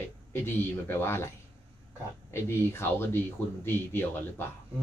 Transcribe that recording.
ไอ้ดีมันแปลว่าอะไร ครับ ไอ้ดีเขากับดีคุณมันดีเดียวกันหรือเปล่า